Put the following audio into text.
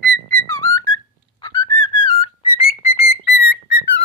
(no speech)